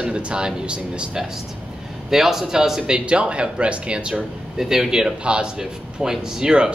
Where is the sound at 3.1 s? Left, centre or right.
Right.